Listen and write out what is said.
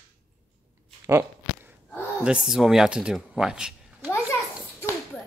Oh, this is what we have to do. Watch. Why is that stupid?